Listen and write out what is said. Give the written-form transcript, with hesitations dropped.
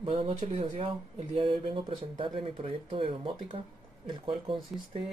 Buenas noches, licenciado. El día de hoy vengo a presentarle mi proyecto de domótica, el cual consiste